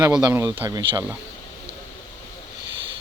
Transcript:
দামের মধ্যে থাকবে ইনশাআল্লাহ।